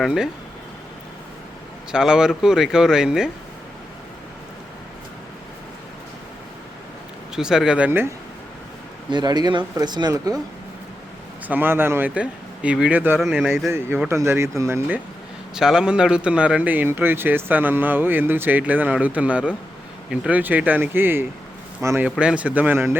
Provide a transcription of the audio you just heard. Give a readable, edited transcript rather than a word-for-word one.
అండి. చాలా వరకు రికవర్ అయింది. చూశారు కదండి, మీరు అడిగిన ప్రశ్నలకు సమాధానం అయితే ఈ వీడియో ద్వారా నేనైతే ఇవ్వటం జరుగుతుందండి. చాలామంది అడుగుతున్నారండి, ఇంటర్వ్యూ చేస్తానన్నావు ఎందుకు చేయట్లేదని అడుగుతున్నారు. ఇంటర్వ్యూ చేయటానికి మనం ఎప్పుడైనా సిద్ధమేనండి.